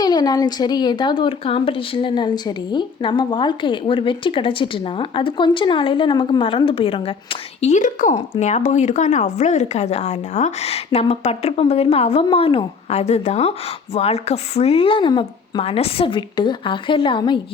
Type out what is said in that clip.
இல்லைனாலும் சரி, ஏதாவது ஒரு காம்படிஷன்லனாலும் சரி, நம்ம வாழ்க்கை ஒரு வெற்றி கிடச்சிட்டுனா அது கொஞ்ச நாளையில் நமக்கு மறந்து போயிடுங்க. இருக்கும், ஞாபகம் இருக்கும், ஆனால் அவ்வளோ இருக்காது. ஆனால் நம்ம பட்டிருப்போம் தெரியுமா அவமானம், அதுதான் வாழ்க்கை ஃபுல்லாக நம்ம மனசை விட்டு அகலாமல்.